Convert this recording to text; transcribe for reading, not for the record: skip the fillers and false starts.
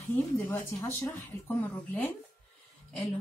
دلوقتي هشرح الكم الرجلان اللي.